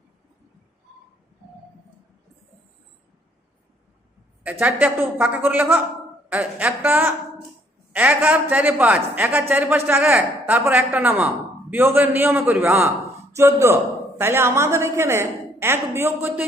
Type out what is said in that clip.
চারটে একটু ফাঁকা করে লেখো। একটা 1 আর 4 5, 1 আর 4 5টা আগে, তারপর একটা নামাও, বিয়োগের নিয়মে করবে। হ্যাঁ, 14। তাহলে আমাদের এখানে 1 বিয়োগ করতে।